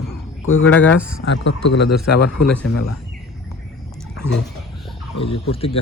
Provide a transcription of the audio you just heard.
কই কয়টা গাছ আর কতগুলো ধরছে, আবার ফুল আছে মেলা। এই যে প্রত্যেক।